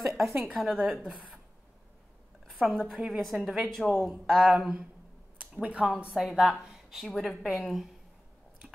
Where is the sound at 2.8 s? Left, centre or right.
Centre.